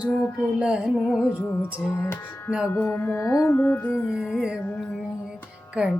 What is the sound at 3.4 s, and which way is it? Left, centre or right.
Music, left.